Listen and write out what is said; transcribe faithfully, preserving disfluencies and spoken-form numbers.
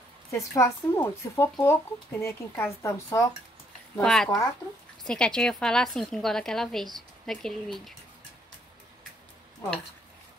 Vocês façam muito. Se for pouco, que nem aqui em casa estamos só nós quatro. quatro. Você que a tia ia falar assim, que igual daquela vez, daquele vídeo. Ó.